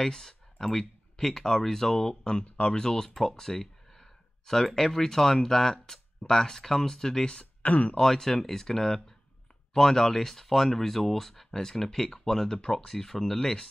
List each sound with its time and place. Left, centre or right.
0.0 s speech: centre
7.6 s speech: left
8.1 s speech: centre